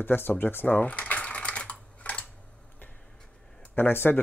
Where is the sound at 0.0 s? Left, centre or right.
Left.